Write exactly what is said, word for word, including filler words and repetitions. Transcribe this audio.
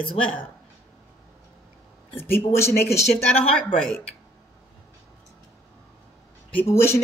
As well. People wishing they could shift out of heartbreak. People wishing